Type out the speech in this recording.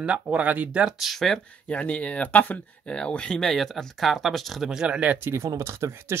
وراه غادي يدار التشفير، يعني قفل أو حماية الكارطه باش تخدم غير على التليفون وما تخدم حتى.